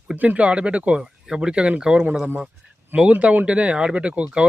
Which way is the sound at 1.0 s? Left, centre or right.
Centre.